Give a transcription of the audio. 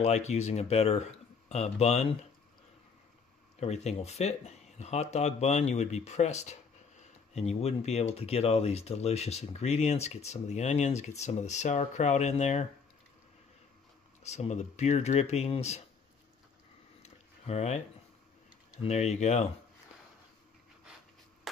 I like using a better bun. Everything will fit. In a hot dog bun, you would be pressed and you wouldn't be able to get all these delicious ingredients. Get some of the onions, get some of the sauerkraut in there, some of the beer drippings. All right, and there you go.